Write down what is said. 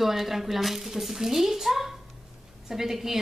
Tranquillamente questi qui Licia. Sapete che io